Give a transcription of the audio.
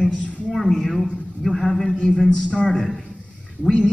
Transform you, you haven't even started. We